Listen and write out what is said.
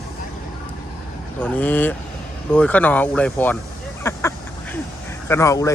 ตัวนี้โดยขนออุไรพร ขนออุไร